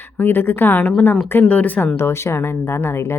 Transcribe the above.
ഇതൊക്കെ കാണുമ്പോൾ നമുക്ക് എന്തോ ഒരു സന്തോഷമാണ്, എന്താണെന്നറിയില്ല.